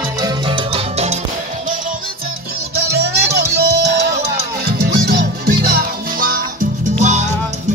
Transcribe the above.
Me lo dices tú, te lo digo yo. Mira, mira, guau, guau.